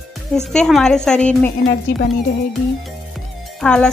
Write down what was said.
इससे हमारे शरीर में एनर्जी बनी रहेगी, आलस।